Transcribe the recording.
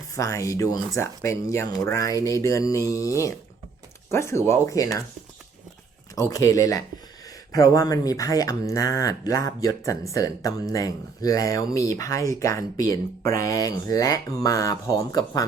ไฟดวงจะเป็นอย่างไรในเดือนนี้ ก็ถือว่าโอเคนะ โอเคเลยแหละ เพราะว่ามันมีไพ่อำนาจลาภยศสรรเสริญตำแหน่ง แล้วมีไพ่การเปลี่ยนแปลง และมาพร้อมกับความ